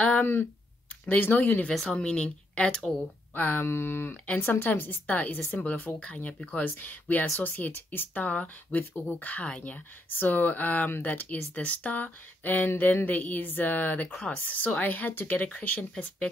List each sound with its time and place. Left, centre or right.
0.2 s speech: left
1.7 s speech: centre
3.3 s speech: left
3.6 s speech: left
14.1 s speech: centre
14.4 s speech: left